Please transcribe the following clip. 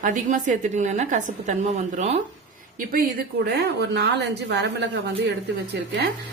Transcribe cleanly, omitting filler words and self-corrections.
அதிகமாக சேர்த்துட்டீங்கன்னா கசப்பு தன்மை வந்துடும். இப்போ இது கூட ஒரு 4-5 வரமிளகாய் வந்து எடுத்து வச்சிருக்கேன்.